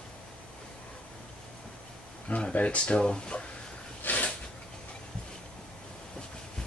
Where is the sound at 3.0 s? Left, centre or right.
Left.